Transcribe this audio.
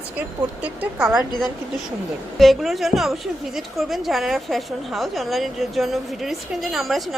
আজকের প্রত্যেকটা colour design কিন্তু সুন্দর। তো এগুলোর জন্য অবশ্যই ভিজিট করবেন জানারা ফ্যাশন হাউস। অনলাইনের জন্য ভিডিওর স্ক্রিন যে নাম্বার আছে।